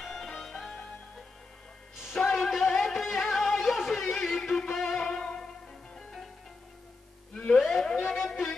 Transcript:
Sir दे दिया Yazid को, लेकिन।